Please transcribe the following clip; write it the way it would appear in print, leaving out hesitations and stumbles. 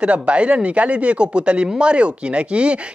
बाहिर निकालिदिएको पुतली मर्यो, किनकि।